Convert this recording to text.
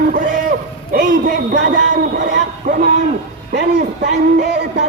করে এই যে গাজার উপরে আক্রমণ, প্যালেস্তাইনদের।